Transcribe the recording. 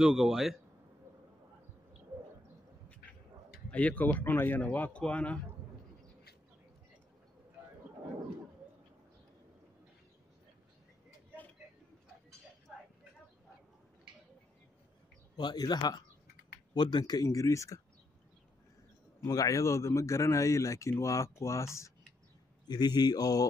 Madowga waaye. Ayakoo wax cunayana waa kuwaana. Waa idaha waddanka Ingiriiska. Magacyadooda ma garanayo, laakiin waa kuwaas idihii oo.